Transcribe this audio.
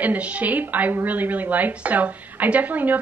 And the shape I really, really liked. So I definitely knew if